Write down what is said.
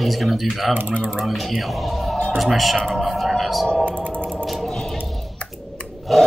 He's gonna do that. I'm gonna go run and heal. Where's my shadow out? There it is.